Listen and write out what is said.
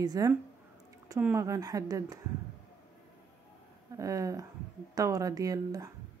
اللزام، ثم غنحدد الدورة ديال.